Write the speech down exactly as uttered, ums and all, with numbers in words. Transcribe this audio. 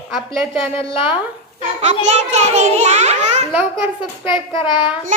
आपल्या चॅनलला आपल्या चॅनेलला लवकर सबस्क्राईब करा.